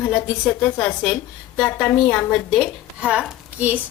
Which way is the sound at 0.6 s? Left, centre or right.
Left.